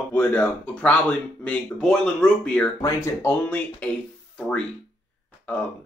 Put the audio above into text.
Would probably make the Boylan Root Beer ranked at only a 3.